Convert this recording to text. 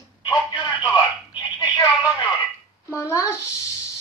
Çok gürültü var. Hiçbir şey anlamıyorum. Manaş.